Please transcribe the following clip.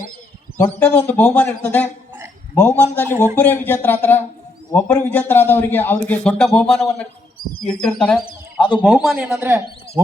ದೊಡ್ಡದೊಂದು ಬಹುಮಾನ ಇರ್ತದೆ. ಬಹುಮಾನದಲ್ಲಿ ಒಬ್ಬರೇ ವಿಜೇತರಾತರ. ಒಬ್ಬರು ವಿಜೇತರಾದವರಿಗೆ ಅವರಿಗೆ ದೊಡ್ಡ ಬಹುಮಾನವನ್ನು ಇಟ್ಟಿರ್ತಾರೆ. ಅದು ಬಹುಮಾನ ಏನಂದ್ರೆ.